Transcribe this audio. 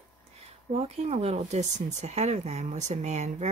Walking a little distance ahead of them was a man